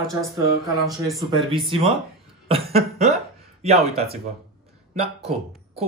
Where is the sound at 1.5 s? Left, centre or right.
Centre.